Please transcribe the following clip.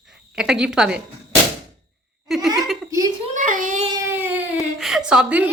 একটা গিফট পাবে। কিছু না। সব দিন।